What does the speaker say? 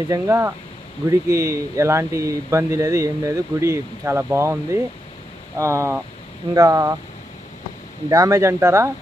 నిజంగా గుడికి ఎలాంటి ఇబ్బంది లేదు, ఏం లేదు, గుడి చాలా బాగుంది. ఇంకా డ్యామేజ్ అంటారా?